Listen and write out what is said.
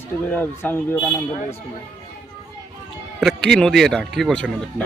স্বামী বিবেকানন্দ স্কুলে। এটা কি নদী? এটা কি বলছেন নদীর নাম?